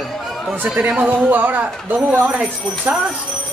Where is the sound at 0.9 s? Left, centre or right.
Right.